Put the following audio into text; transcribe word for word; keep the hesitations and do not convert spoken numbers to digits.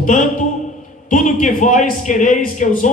Portanto, tudo que vós quereis que os